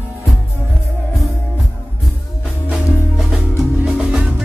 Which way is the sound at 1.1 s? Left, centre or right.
Centre.